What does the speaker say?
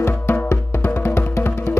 (no speech)